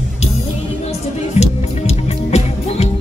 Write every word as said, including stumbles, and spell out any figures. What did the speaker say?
Leading us to be free.